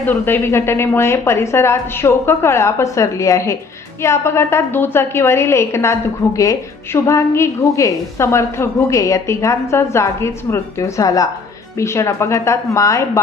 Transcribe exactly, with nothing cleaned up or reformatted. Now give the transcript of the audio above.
दुर्दैवी घटनेमुळे परिसरात शोककळा पसरली आहे. या अपघातात दुचाकीवरील एकनाथ घुगे, शुभांगी घुगे, समर्थ घुगे या तिघांचा जागीच मृत्यू झाला. भीषण अपघातात माय.